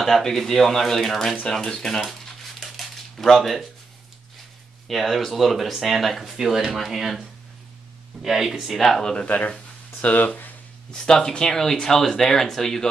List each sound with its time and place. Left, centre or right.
0.0 s speech: centre
1.5 s speech: centre
2.0 s a sound: centre
3.2 s speech: centre
4.8 s speech: centre
8.2 s speech: centre
8.7 s speech: centre
10.0 s speech: left
10.9 s speech: centre